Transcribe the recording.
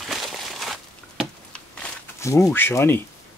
Ooh, shiny.